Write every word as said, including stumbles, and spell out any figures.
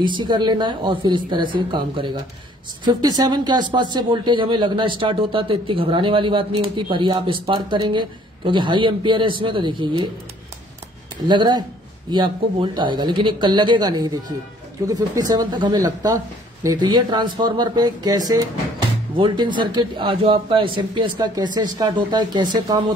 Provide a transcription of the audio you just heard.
D C कर लेना है और फिर इस तरह से काम करेगा। सत्तावन के आसपास से वोल्टेज हमें लगना स्टार्ट होता है तो इतनी घबराने वाली बात नहीं होती, पर ये आप स्पार्क करेंगे क्योंकि हाई एम्पियर है इसमें, तो देखिए ये लग रहा है, ये आपको वोल्ट आएगा, लेकिन ये कल लगेगा नहीं देखिए, क्योंकि सत्तावन तक हमें लगता नहीं। तो ये ट्रांसफार्मर पे कैसे volt in circuit जो आपका S M P S का कैसे स्टार्ट होता है, कैसे काम होता है।